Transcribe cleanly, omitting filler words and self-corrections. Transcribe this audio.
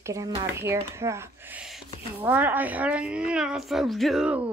Get him out of here. What? I had enough of you.